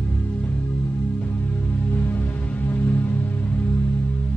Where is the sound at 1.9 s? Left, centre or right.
Left.